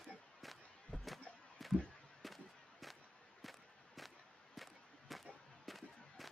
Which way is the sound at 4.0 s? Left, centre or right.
Centre.